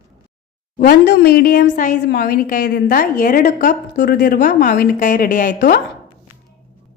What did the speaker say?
ಒಂದು medium size ಮಾವಿನಕಾಯಿದಿಂದ 2 cup ತುರಿದಿರುವ ಮಾವಿನಕಾಯಿ ready ಆಯಿತು.